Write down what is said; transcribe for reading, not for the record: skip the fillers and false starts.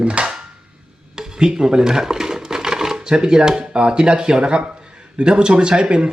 พริกลงไปเลยนะฮะ ใช้เป็นจินดาเขียวนะครับ หรือถ้าผู้ชมจะใช้เป็น